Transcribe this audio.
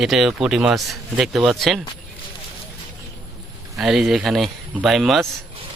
এটা পুঁটি মাছ দেখতে পাচ্ছেন। আর এই যে এখানে বাইম মাছ।